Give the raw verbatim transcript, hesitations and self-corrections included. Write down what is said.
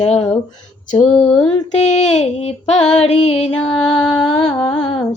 দাও, চলতে পারি না।